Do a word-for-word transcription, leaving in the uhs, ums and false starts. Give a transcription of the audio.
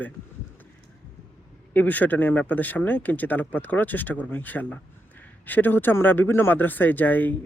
এই বিষয়টা নিয়ে আমি আপনাদের সামনে কিঞ্চিত আলোকপাত করার চেষ্টা করবো ইনশাআল্লাহ। সেটা হচ্ছে, আমরা বিভিন্ন মাদ্রাসায় যাই।